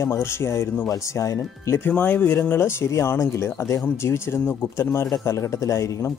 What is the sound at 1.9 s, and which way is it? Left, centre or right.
Speech, left.